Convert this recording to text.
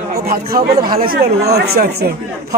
ভাত খাব পালে ভাল আছিল আৰু। আচ্ছা।